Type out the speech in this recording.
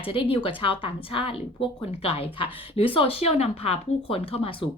จะได้ดีลกับชาวต่างชาติหรือพวกคนไกลค่ะ หรือโซเชียลนำพาผู้คนเข้ามาสู่